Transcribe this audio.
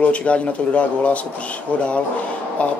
Bylo čekání na to, kdo dá góla, soupeř ho dal a